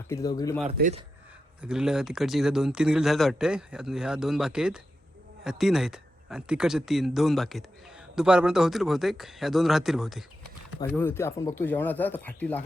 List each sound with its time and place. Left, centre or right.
0.1 s speech: centre
0.6 s speech: right
1.6 s speech: centre